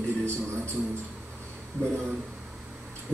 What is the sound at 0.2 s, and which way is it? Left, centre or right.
Speech, right.